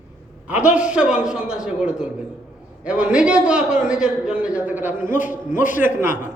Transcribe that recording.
আদর্শবান সন্তান হিসেবে গড়ে তুলবেন এবং নিজে দোয়া করেন নিজের জন্য, যাতে করে আপনি মুশরিক না হন।